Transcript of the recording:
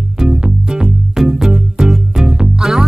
(no speech)